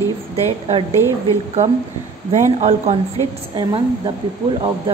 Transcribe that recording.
That a day will come when all conflicts among the people of the